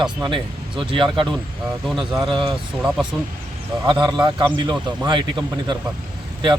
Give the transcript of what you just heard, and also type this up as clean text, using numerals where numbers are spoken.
शासनाने जो GR काढून 2016पासून आधारला काम दिलं होतं महा IT कंपनीतर्फत, ते.